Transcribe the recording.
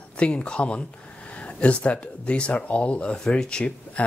Thing in common is that these are all very cheap.